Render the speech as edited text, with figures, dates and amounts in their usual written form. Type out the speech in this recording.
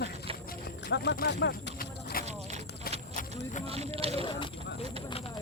Mak, mak, mak, mak.